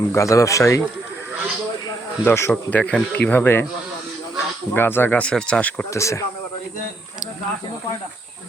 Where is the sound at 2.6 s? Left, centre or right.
Left.